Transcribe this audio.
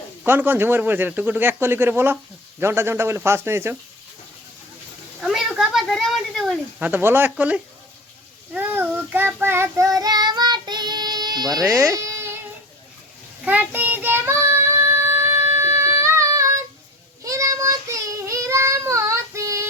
কোন কোন ঝুমুর পড়েছিলে টুকু টুকু এক কলি করে বলো, জনটা জনটা বলে ফার্স্ট হয়েছো। আমি রুকা পাথরে মাটিতে বলি। হ্যাঁ, তো বলো এক কলি। রুকা পাথরে মাটি। বারে। খাটি যেমন হীরামতি হীরামতি।